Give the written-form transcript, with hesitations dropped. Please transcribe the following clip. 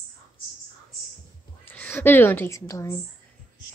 This is gonna take some time.